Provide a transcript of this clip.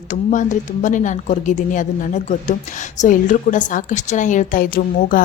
ತುಂಬ ಅಂದರೆ ತುಂಬಾ ನಾನು ಕೊರಗಿದ್ದೀನಿ, ಅದು ನನಗೆ ಗೊತ್ತು. ಸೊ ಎಲ್ಲರೂ ಕೂಡ ಸಾಕಷ್ಟು ಜನ ಹೇಳ್ತಾಯಿದ್ರು ಮೂಗ.